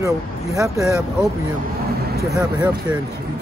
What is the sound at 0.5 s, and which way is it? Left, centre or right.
Speech, centre.